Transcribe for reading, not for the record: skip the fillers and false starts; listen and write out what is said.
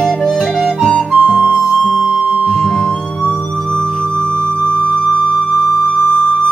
(no speech)